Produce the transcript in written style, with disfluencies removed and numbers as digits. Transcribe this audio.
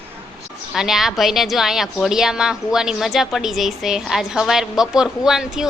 અને આ ભાઈને જો અહીંયા ઘોડિયામાં હુવાની મજા પડી જઈશે. આજ હવાર બપોર હુવાનું થયું.